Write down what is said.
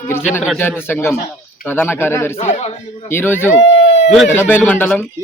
గిరిజన విద్యార్థి సంఘం ప్రధాన కార్యదర్శి. ఈరోజు పెదబయలు మండలం